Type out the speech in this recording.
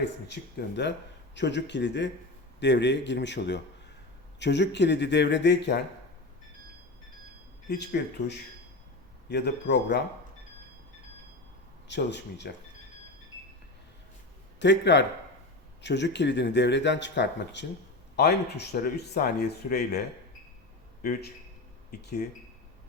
Resmi çıktığında çocuk kilidi devreye girmiş oluyor. Çocuk kilidi devredeyken hiçbir tuş ya da program çalışmayacak. Tekrar çocuk kilidini devreden çıkartmak için aynı tuşlara 3 saniye süreyle 3, 2,